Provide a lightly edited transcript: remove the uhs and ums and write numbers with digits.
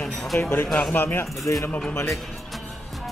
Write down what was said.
Okay, balik na ako mamaya. Madali naman bumalik.